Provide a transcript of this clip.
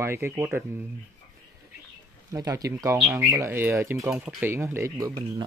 Quay cái quá trình nó cho chim con ăn với lại chim con phát triển để bữa mình.